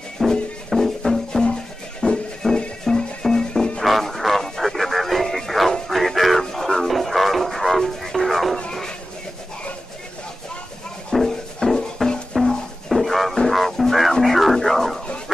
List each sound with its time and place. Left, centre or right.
0.2 s music: centre
3.8 s music: centre
11.2 s music: centre
14.2 s a sound: centre